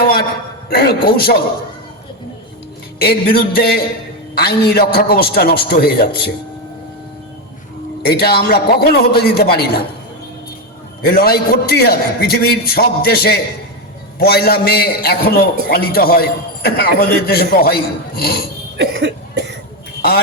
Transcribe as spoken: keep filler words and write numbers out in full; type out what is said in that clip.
নেওয়ার কৌশল, এর বিরুদ্ধে আইনি রক্ষা কবচটা নষ্ট হয়ে যাচ্ছে। এটা আমরা কখনো হতে দিতে পারি না। এ লড়াই করতেই হবে। পৃথিবীর সব দেশে পয়লা মে এখনো পালিত হয়, আমাদের দেশে তো হয়। আর।